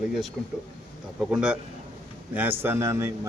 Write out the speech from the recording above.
తెలియజేసుకుంటూ తప్పకుండా న్యాయస్థానాన్ని.